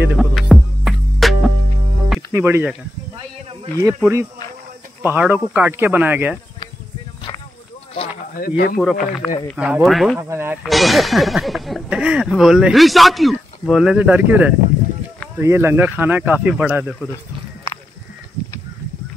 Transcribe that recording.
ये देखो दोस्तों कितनी बड़ी जगह है। ये पूरी पहाड़ों को काट के बनाया गया है। ये पूरा पहाड़। हाँ बोल बोल बोलने से डर क्यों रहे? तो ये लंगर खाना काफ़ी बड़ा है देखो दोस्तों।